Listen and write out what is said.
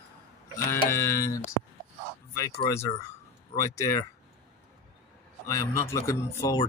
And vaporizer right there. I am not looking forward.